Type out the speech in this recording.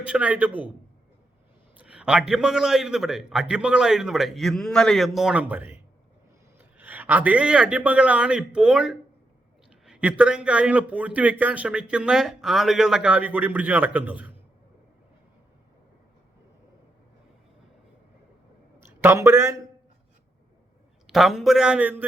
അധ്യക്ഷനായിട്ട് പോകും. അടിമകളായിരുന്നു ഇവിടെ, അടിമകളായിരുന്നു ഇവിടെ ഇന്നലെ എന്നോണം വരെ. അതേ അടിമകളാണ് ഇപ്പോൾ ഇത്തരം കാര്യങ്ങൾ പൂഴ്ത്തിവെക്കാൻ ശ്രമിക്കുന്ന ആളുകളുടെ കാവിക്കൊടിയും പിടിച്ച് നടക്കുന്നത്. തമ്പുരാൻ എന്ത്